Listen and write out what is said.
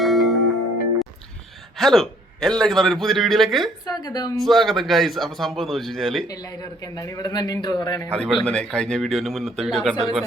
Hello, എല്ലാവർക്കും നമ്മുടെ പുതിയൊരു വീഡിയോയിലേക്ക് സ്വാഗതം. സ്വാഗതം ഗൈസ്. അപ്പൊ സംഭവം എന്ന് വെച്ച് കഴിഞ്ഞാല് എല്ലാവരും എന്താണ് ഇവിടെ തന്നെ ഇൻട്രോ പറയണേ. അതിവിടെ തന്നെ കഴിഞ്ഞ വീഡിയോന് മുന്നത്തെ വീഡിയോ കണ്ടവർക്ക്.